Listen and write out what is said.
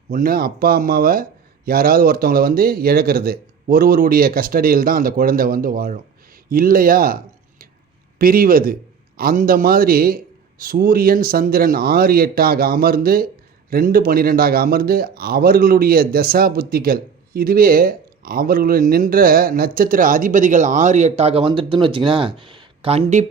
ஒன்று அப்பா அம்மாவை யாராவது ஒருத்தவங்களை வந்து இழக்கிறது, ஒருவருடைய கஸ்டடியில் தான் அந்த குழந்தை வந்து வாழும். இல்லையா பிரிவது. அந்த மாதிரி சூரியன் சந்திரன் 6 8ஆக அமர்ந்து 2 12ஆக அமர்ந்து அவர்களுடைய தசா புத்திகள், இதுவே அவர்களுடைய நின்ற நட்சத்திர அதிபதிகள் 6 8ஆக வந்துட்டுன்னு வச்சுக்கோங்களேன், கண்டிப்பாக.